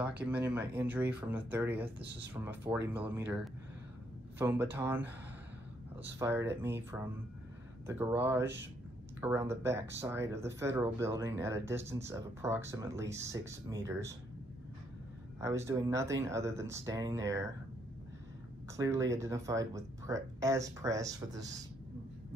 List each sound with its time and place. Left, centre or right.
0.0 s speech: centre
2.0 s speech: right
2.4 s speech: centre
4.4 s speech: centre
6.1 s speech: centre
15.4 s speech: centre
18.8 s speech: centre